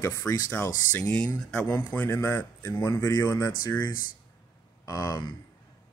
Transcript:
A freestyle singing at one point in one video in that series.